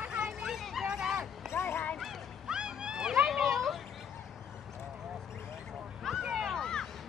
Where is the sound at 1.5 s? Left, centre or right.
Left.